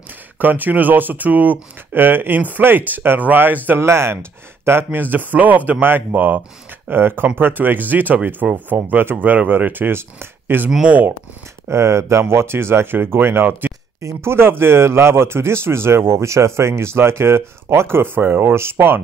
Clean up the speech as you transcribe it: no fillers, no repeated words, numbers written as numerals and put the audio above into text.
Continues also to inflate and rise the land. That means the flow of the magma compared to exit of it from wherever it is, is more than what is actually going out. The input of the lava to this reservoir, which I think is like an aquifer or a sponge.